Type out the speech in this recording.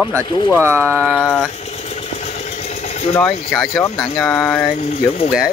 Là chú nói sợ sớm nặng dưỡng bộ rễ.